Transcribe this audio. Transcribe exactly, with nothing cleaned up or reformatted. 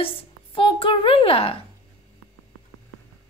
Is for gorilla.